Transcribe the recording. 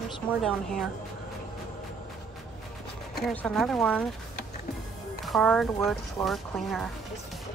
There's more down here. Here's another one. Hardwood floor cleaner.